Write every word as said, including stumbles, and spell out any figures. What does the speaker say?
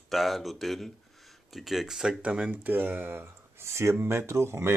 Está el hotel, que queda exactamente a cien metros o menos.